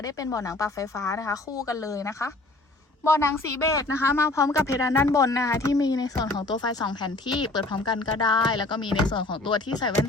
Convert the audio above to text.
ได้เป็นเบาะหนังปรับไฟฟ้านะคะ คู่กันเลยนะคะ เบาะหนังสีเบจนะคะ มาพร้อมกับเพดานด้านบนนะคะ ที่มีในส่วนของตัวไฟสองแผ่นที่เปิดพร้อมกันก็ได้ แล้วก็มีในส่วนของตัวที่ใส่แว่น